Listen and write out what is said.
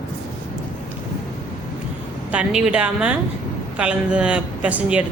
தண்ணி விடாமல் கலந்து பிசைஞ்சு.